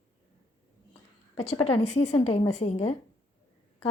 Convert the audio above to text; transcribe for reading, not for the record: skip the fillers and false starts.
பச்சை பட்டாணி சீசன் டைமில் செய்யுங்க.